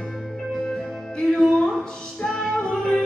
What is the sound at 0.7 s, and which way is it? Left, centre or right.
Music, centre.